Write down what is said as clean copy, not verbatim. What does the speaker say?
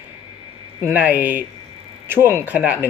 ในช่วงขณะหนึ่ง